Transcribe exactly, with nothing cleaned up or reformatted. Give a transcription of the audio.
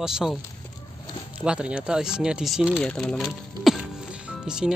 Kosong. Wah, ternyata isinya di sini ya teman-teman. Di sini.